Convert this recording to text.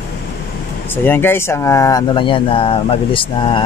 So yan guys, ang ano lang yan, na mabilis na.